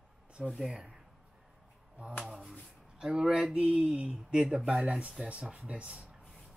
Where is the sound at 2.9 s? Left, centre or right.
Centre.